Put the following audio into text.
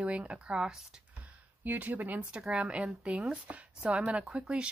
Doing across YouTube and Instagram and things. So I'm going to quickly